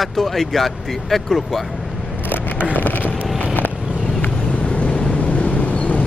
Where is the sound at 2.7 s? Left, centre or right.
Left.